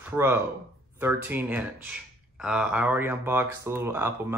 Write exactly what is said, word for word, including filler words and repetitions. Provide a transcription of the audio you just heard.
Pro thirteen inch. Uh, I already unboxed the little Apple